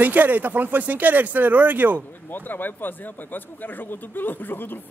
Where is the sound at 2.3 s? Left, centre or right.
Left.